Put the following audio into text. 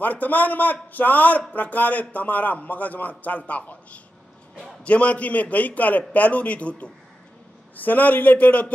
વર્તમાનમાં ચાર પ્રકારે તમારા મગજમાં ચાલતા હોય છે, જેમાંથી મેં ગઈકાલે પહેલું લીધું હતું. શેના રિલેટેડ હતું?